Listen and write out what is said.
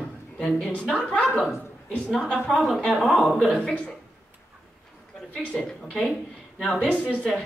Then it's not a problem. It's not a problem at all. I'm going to fix it. I'm going to fix it, okay? Now this is the